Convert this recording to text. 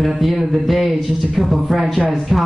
But at the end of the day, it's just a couple of franchise cops.